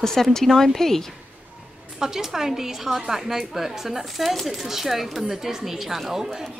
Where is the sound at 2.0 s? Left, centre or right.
Centre.